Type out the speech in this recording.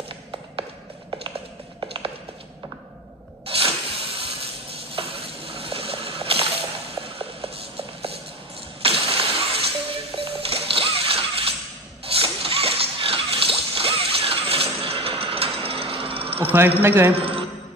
Ok, next game.